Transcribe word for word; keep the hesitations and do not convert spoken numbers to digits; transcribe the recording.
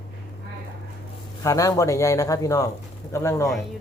ขานางบ่ได้ใหญ่นะครับพี่น้องกำลังหน่อย